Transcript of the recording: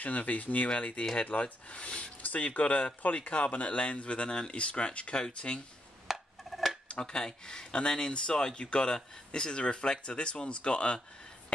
Of these new LED headlights. So you've got a polycarbonate lens with an anti-scratch coating. Okay, and then inside you've got a, this is a reflector. This one's got a